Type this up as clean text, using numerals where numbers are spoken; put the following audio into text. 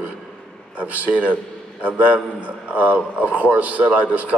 Have seen it. And then, of course, then I discovered.